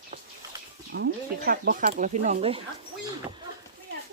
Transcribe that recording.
เอ้าสิคักบ่คักแล้วพี่น้องเอ้ย